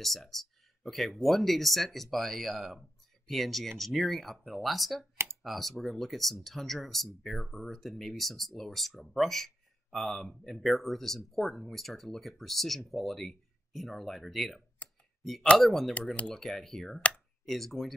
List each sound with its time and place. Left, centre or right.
0.0 s speech: centre
5.1 s computer keyboard: right
5.4 s speech: centre
14.8 s a sound: left
15.5 s speech: centre